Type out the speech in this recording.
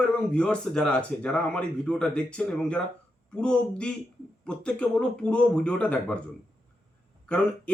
এবং ভিউয়ার্স যারা আছে, যারা আমার এই ভিডিওটা দেখছেন এবং যারা পুরো অবধি, প্রত্যেককে বলবো পুরো ভিডিওটা দেখবার জন্য, কারণ।